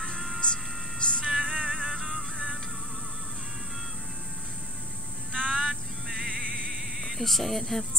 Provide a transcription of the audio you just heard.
Wish I didn't have